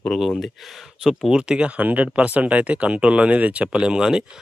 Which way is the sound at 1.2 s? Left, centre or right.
Right.